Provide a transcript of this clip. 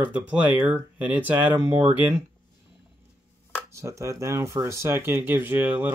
Of the player, and it's Adam Morgan. Set that down for a second. Gives you a little